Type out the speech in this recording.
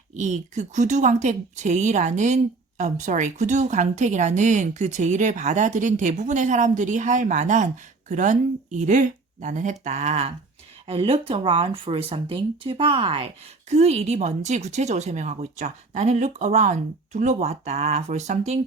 이 그 구두 광택 제의라는 I'm sorry, 구두 광택이라는 그 제의를 받아들인 대부분의 사람들이 할 만한 그런 일을 나는 했다. I looked around for something to buy. 그 일이 뭔지 구체적으로 설명하고 있죠. 나는 look around, 둘러보았다. For something.